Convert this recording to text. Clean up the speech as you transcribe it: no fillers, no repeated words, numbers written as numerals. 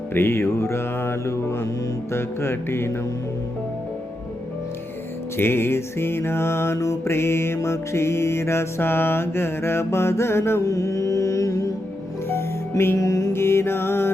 ప్రియురాలు అంత కఠినం. చేసినాను ప్రేమ క్షీరసాగర మదనం, మింగినాను.